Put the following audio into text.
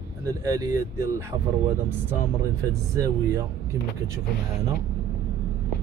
أنا الآليات ديال الحفر وهذا مستمرين في هذه الزاوية كما كتشوفوا معنا.